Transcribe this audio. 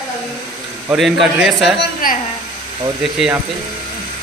और ये इनका ड्रेस है। और देखिए यहाँ पे।